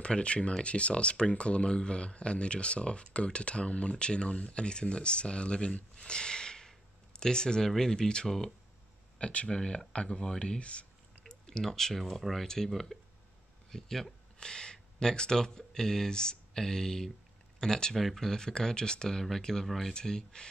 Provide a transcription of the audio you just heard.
Predatory mites, you sort of sprinkle them over and they just sort of go to town munching on anything that's living. This is a really beautiful Echeveria agavoides. Not sure what variety, but yep. Next up is an Echeveria prolifica, just a regular variety.